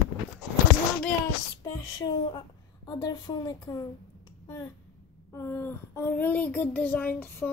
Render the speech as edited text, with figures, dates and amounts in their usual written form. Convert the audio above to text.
It's gonna be a special other phone, like a really good designed phone.